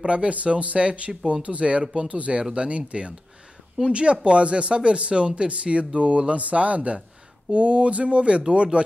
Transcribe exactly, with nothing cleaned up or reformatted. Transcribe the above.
Para a versão sete ponto zero ponto zero da Nintendo. Um dia após essa versão ter sido lançada, o desenvolvedor do